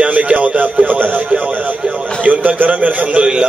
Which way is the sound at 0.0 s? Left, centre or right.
Right.